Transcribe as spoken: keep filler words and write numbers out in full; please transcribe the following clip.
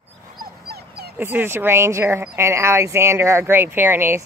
This is Ranger and Alexander, our Great Pyrenees.